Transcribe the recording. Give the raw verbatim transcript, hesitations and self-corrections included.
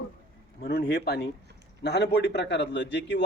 म्हणून हे पाणी न्हाणपोडी प्रकारातलं जे की.